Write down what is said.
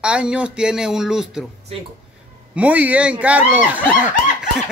Años tiene un lustro? 5. Muy bien, Carlos.